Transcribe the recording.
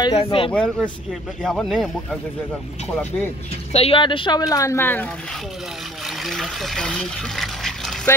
No, well, you have a name, but there's a color beige. So you are the Showilan man. Yeah, I'm the Showilan man. So